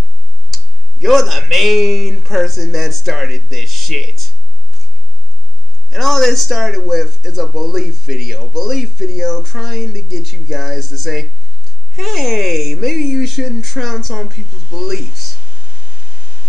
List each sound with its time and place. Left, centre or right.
1.0 s speech: centre
5.9 s speech: centre
14.4 s speech: right
14.8 s speech: centre
15.3 s a sound: right